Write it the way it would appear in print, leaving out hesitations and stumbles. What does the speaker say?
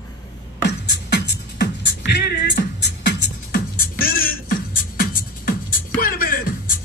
Hit it. Hit it. Wait a minute.